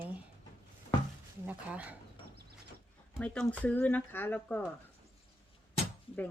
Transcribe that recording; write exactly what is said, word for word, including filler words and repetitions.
นี่นะคะ ไม่ต้องซื้อนะคะ แล้วก็ แบ่ง